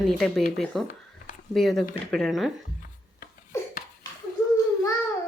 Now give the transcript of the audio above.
ನೀಟಾಗಿ ಬೇಯಬೇಕು. ಬೇಯೋದಕ್ಕೆ ಬಿಟ್ಬಿಡೋಣ.